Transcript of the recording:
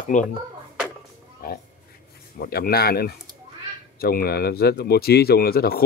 Luôn. Đấy. Một em na nữa này. Trông là nó rất bố trí trông là rất là khôn.